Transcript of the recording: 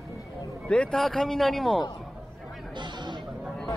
出た、雷門。